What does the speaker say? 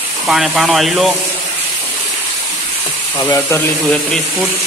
પાણે પાણો આઈલો. હવે અધર લીધું છે 30 ફૂટ.